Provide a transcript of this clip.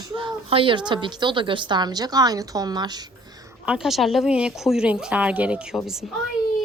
Hayır, tabii ki de o da göstermeyecek. Aynı tonlar. Arkadaşlar, Lavinia'ya koyu renkler gerekiyor bizim. Ay.